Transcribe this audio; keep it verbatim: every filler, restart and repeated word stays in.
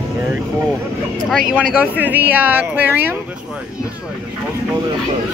Very cool. All right, you want to go through the uh, aquarium? This way, this way. You're supposed to go there first.